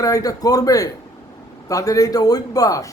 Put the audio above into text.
এটা করবে, তাদের এইটা অভ্যাস।